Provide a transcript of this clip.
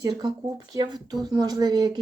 Зірка кубків, тут можливі якісь.